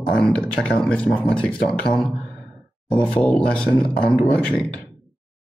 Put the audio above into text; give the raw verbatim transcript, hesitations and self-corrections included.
And check out Mister Mathematics dot com for the full lesson and worksheet.